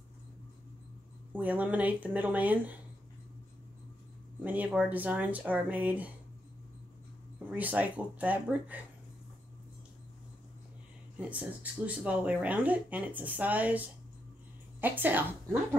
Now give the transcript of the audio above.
We eliminate the middleman. Many of our designs are made of recycled fabric. And it says exclusive all the way around it, and it's a size XL. And I